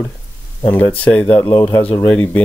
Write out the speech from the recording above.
And let's say that load has already been